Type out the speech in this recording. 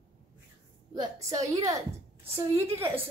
Look, so you did it.